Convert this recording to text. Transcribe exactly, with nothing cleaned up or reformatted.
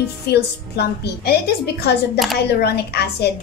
Feels plumpy. And it is because of the hyaluronic acid.